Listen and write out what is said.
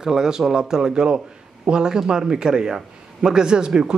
Laga soo laabta la galo, waa laga maarmi karayaa. Marka sidaas bay ku.